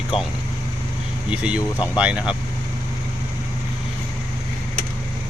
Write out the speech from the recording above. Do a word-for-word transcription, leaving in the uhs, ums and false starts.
กล่อง อี ซี ยู สองใบนะครับ